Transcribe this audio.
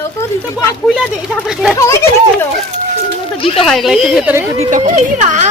খুলে দে, তারপরে সবাইকে দিছিল। তো দিতে হয় এগুলো, একটু ভেতরে একটু দিতে হয়।